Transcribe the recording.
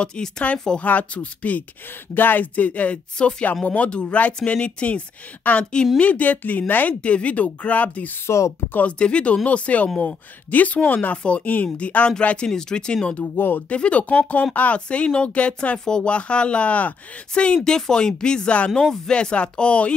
It's time for her to speak. Guys, Sophia Momodu writes many things, and immediately now Davido grabbed the sub, because Davido no say omo, this one na for him. The handwriting is written on the wall. Davido can't come out say he no get time for wahala, say him dey for him biza, no verse at all.